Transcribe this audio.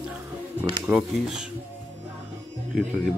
Meus croquis. Aquí.